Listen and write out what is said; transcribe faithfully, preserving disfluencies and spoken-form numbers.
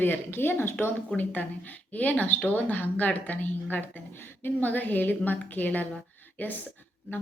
ಏನು ಅಷ್ಟೊಂದು ಕುಣಿತಾನೆ, ಏನು ಅಷ್ಟೊಂದು ಹಂಗಾಡ್ತಾನೆ ಹಿಂಗಾಡ್ತಾನೆ, ನಿನ್ನ ಮಗ ಹೇಳಿದ ಮಾತು ಕೇಳಲ್ವ? ಎಸ್. ನಮ್ಮ.